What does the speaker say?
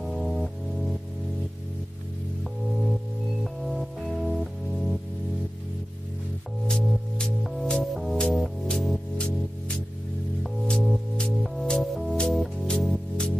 (no speech)